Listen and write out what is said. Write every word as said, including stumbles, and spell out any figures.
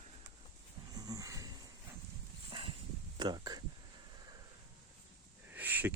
Так. Ще.